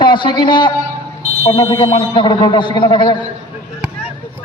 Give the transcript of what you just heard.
আসে কিনা, অন্যদিকে মানিকনগরের গোলটা আসে কিনা দেখা যাক।